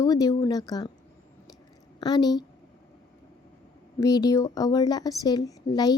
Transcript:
देऊ नका. आणि व्हिडिओ आवडला असेल, लाईक.